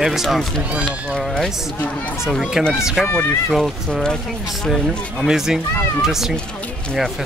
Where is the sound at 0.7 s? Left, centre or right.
Right.